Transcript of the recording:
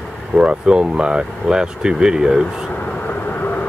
Where I filmed my last two videos.